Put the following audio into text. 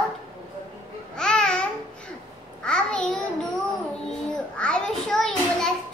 And I will show you next.